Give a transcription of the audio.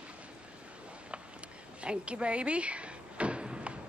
Thank you, baby.